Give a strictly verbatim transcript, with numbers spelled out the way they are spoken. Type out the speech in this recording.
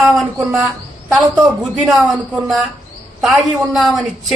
అనుకున్నా, తలతో గుద్దినామనుకున్నా, తాగి ఉన్నామని.